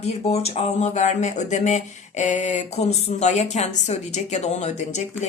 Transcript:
Bir borç alma, verme, ödeme konusunda ya kendisi ödeyecek ya da ona ödenecek bile.